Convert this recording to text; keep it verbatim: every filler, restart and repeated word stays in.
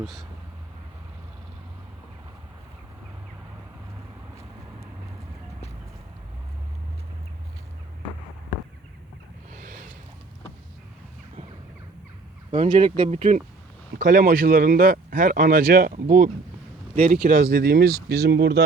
Öncelikle bütün kalem aşılarında her anaca bu deri kiraz dediğimiz bizim burada.